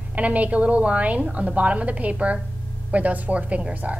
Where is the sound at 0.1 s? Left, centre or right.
Centre.